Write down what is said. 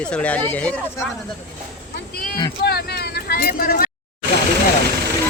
सगळे आलेले आहेत.